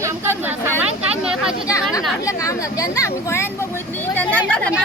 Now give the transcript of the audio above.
आमकां सामान कांय मेळपाचें दुकान ना. काम जेन्ना आमी गोंयान वयतली तेन्ना.